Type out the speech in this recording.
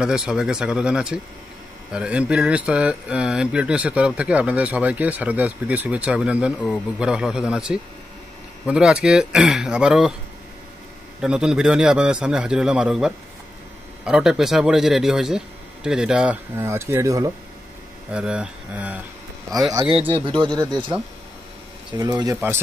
আপনাদের সবাইকে স্বাগত জানাচ্ছি। আর এমপি ইলেকট্রনিক্সের তরফ থেকে আপনাদের সবাইকে শারদীয় প্রীতি, শুভেচ্ছা, অভিনন্দন ও বুক ভরা ভালোবাসা জানাচ্ছি। বন্ধুরা, আজকে আবারও একটা নতুন ভিডিও নিয়ে আপনাদের সামনে হাজির হলাম। আরও একবার আরও একটা প্রেসার বোর্ডে যে রেডি হয়েছে, ঠিক আছে, এটা আজকে রেডি হলো। আর আগে যে ভিডিও যেটা দিয়েছিলাম সেগুলো ওই যে পার্সেল।